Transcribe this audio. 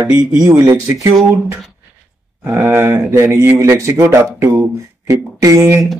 DE will execute, then E will execute up to 15.